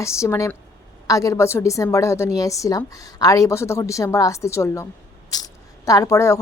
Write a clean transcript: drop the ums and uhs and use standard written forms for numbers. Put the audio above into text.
আসছি, মানে আগের বছর ডিসেম্বরে হয়তো নিয়ে এসেছিলাম, আর এই বছর তখন ডিসেম্বর আসতে চললো, তারপরে।